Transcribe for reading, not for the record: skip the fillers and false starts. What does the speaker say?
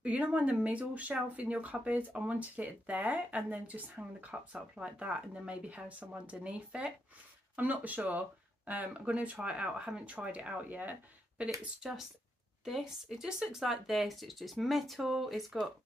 You know, on the middle shelf in your cupboard, I wanted it there and then just hang the cups up like that and then maybe have some underneath it. I'm not sure. I'm going to try it out. I haven't tried it out yet, but it's just this. It just looks like this. It's just metal. It's got